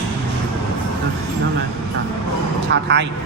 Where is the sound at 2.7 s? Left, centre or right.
Right.